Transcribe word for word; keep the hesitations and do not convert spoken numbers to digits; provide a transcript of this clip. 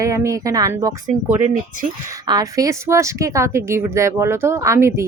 আমি এখানে আনবক্সিং করে নিচ্ছি। আর ফেস ওয়াশকে কাকে গিফট দেয় বলো তো? আমি দিই।